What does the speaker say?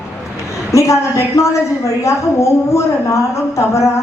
இன்னைக்கு அந்த டெக்னாலஜி வழியாக ஒவ்வொரு நாளும் தவறான.